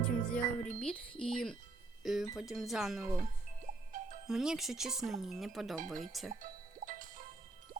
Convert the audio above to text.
Потім зробив rebirth і потім заново. Мені, якщо чесно, ні, не подобається.